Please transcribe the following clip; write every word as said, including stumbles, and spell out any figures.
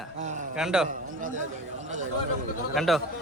കണ്ടോ കണ്ടോ?